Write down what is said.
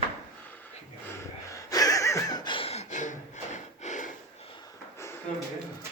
Keep me.